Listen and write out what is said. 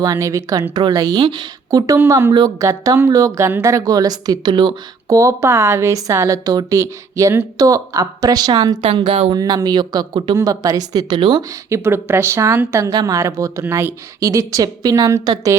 అనేవి కంట్రోల్ అయ్యి కుటుంబంలో గతంలో గందరగోళ స్థితులు, కోప ఆవేశాలతోటి ఎంతో అప్రశాంతంగా ఉన్న మీ యొక్క కుటుంబ పరిస్థితులు ఇప్పుడు ప్రశాంతంగా మారబోతున్నాయి. ఇది చెప్పినంత.